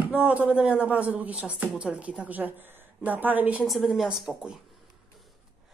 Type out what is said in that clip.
No, to będę miała na bardzo długi czas te butelki, także na parę miesięcy będę miała spokój.